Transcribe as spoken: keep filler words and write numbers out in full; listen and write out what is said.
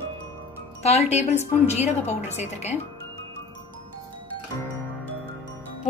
கால் table spoon ஜீரக powder சேர்த்துருக்கேன்.